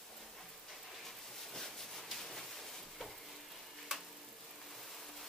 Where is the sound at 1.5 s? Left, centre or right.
Centre.